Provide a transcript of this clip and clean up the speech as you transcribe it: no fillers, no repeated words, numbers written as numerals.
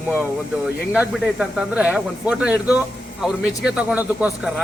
ಒಂದು ಹೆಂಗಾಗ್ಬಿಟ್ಟೈತೆ ಅಂತಂದ್ರೆ, ಒಂದು ಫೋಟೋ ಹಿಡಿದು ಅವ್ರ ಮೆಚ್ಚುಗೆ ತಗೊಳೋದಕ್ಕೋಸ್ಕರ.